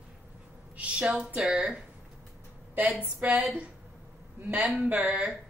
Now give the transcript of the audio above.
Shelter, bedspread, member.